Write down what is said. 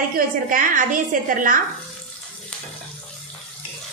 நறுக்கி வச்சுருக்கேன், அதையும் சேர்த்துடலாம்.